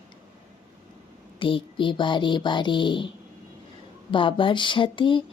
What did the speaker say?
দেখবে বারে বারে। বাবার সাথে।